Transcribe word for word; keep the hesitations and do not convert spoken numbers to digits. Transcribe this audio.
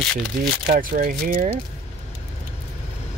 Which is these packs right here.